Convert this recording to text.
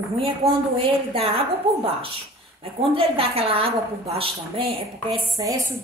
O ruim é quando ele dá água por baixo. Mas quando ele dá aquela água por baixo também, é porque é excesso.